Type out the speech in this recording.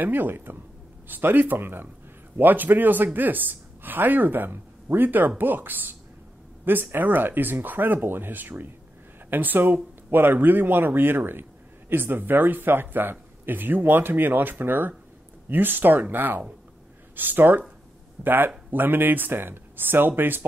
Emulate them. Study from them. Watch videos like this. Hire them. Read their books. This era is incredible in history. And so what I really want to reiterate is the very fact that if you want to be an entrepreneur, you start now. Start that lemonade stand. Sell baseball.